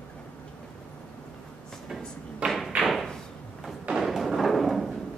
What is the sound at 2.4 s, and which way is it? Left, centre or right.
Thump, right.